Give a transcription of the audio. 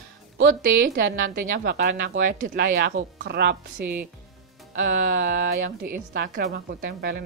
putih, dan nantinya bakalan aku edit lah ya, aku crop si yang di Instagram aku tempelin.